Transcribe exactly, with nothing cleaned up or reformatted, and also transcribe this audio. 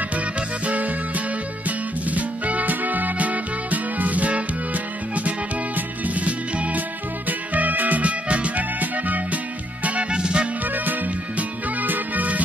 (no speech)